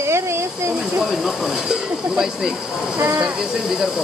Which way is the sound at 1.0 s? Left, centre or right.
Centre.